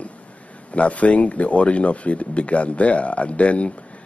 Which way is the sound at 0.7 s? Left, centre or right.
Left.